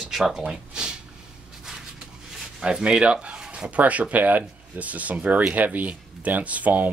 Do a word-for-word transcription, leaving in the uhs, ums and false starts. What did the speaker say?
Chuckling. I've made up a pressure pad. This is some very heavy, dense foam.